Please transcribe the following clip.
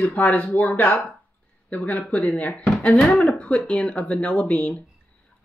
The pot is warmed up that we're going to put in there. And then I'm going to put in a vanilla bean.